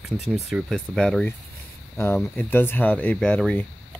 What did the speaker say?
Continuously replace the battery. It does have a battery.